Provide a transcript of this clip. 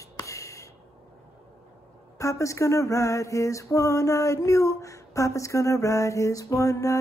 Papa's gonna ride his one-eyed mule. Papa's gonna ride his one-eyed.